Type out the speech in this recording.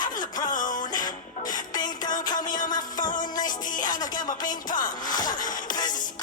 I'm LeBron. Ding dong, call me on my phone, nice tea, and I get my ping pong. This is